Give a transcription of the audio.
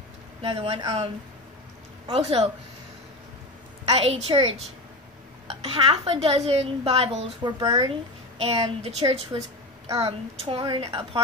Another one. Also, at a church, half a dozen Bibles were burned, and the church was torn apart.